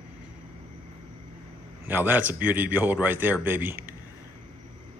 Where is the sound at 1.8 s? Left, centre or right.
Centre.